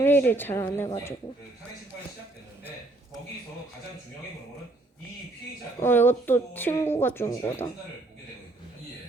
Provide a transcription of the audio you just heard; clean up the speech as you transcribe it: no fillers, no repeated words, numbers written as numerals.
정리를 잘 안 해가지고. 그 탄핵 심판이 시작됐는데 거기서 가장 중요하게 보는 거는 이 피의자가 이것도 친구가 준 거다. 있는가를 보게 되고 있거든요. 예.